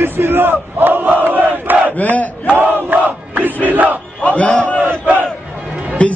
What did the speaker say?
Bismillah, Allahu Ekber. Ve Ya Allah, Bismillah, Allahu Ekber. Biz